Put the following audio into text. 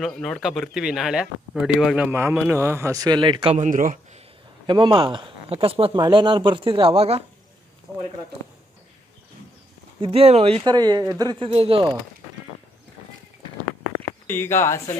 ನೋಡ್ಕೊ ಬರ್ತೀವಿ ನಾಳೆ. ನೋಡಿ ಇವಾಗ ನಮ್ಮ ಮಾಮನು ಹಸು ಎಲ್ಲ ಇಟ್ಕೊಂಬಂದ್ರು. ಹೇಮಮ್ಮ, ಅಕಸ್ಮಾತ್ ಮಳೆ ಏನಾದ್ರು ಬರ್ತಿದ್ರೆ ಅವಾಗ ಇದೇನು ಈ ಥರ ಎದುರುತ್ತಿದೆ ಇದು. ಈಗ ಹಾಸನ.